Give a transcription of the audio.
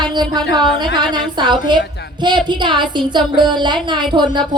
เงินพานทองนะคะ นางสาวเทพธิดาสิงห์จำเริญและนายทนพ